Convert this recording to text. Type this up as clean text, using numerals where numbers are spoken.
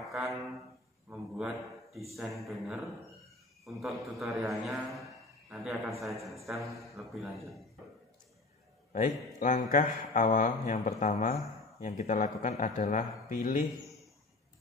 Akan membuat desain banner. Untuk tutorialnya nanti akan saya jelaskan lebih lanjut. Baik, langkah awal yang pertama yang kita lakukan adalah pilih.